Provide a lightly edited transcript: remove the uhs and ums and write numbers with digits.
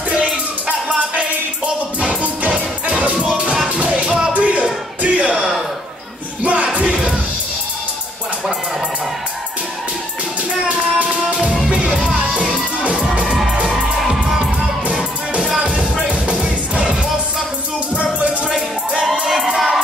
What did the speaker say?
Stage at Live Aid, all the people gave and the poor got paid. Dear, dear, my dear. What up, what up, what up, what up, what up? Now, me and my dear do the all suckers who perpetrate and lay down.